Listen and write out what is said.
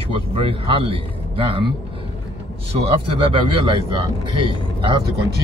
Was very hardly done. So after that, I realized that, hey, I have to continue.